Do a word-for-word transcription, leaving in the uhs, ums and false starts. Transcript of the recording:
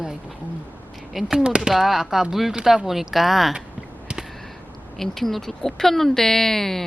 이거. 음. Antique rose가 아까 물 주다 보니까 antique rose 꽃 폈는데.